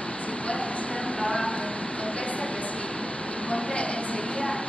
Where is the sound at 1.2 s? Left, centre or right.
Left.